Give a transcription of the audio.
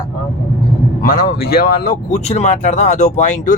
మనం విజయవాడలో కూర్చుని మాట్లాడదాం, అదో పాయింట్.